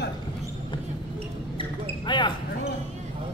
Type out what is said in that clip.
哎呀！